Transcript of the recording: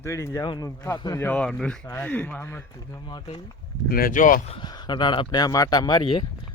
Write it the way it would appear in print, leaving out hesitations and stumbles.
તોડીને જવાનું, ખાતું જવાનું. ને જો અટાણે આપણે આમ આટા મારીએ.